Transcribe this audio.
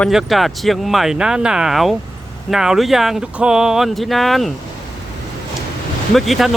รยากาศเชียงใหม่หน้าหนาว หนาวหรือยังทุกคนที่นั่น เมื่อกี้ถน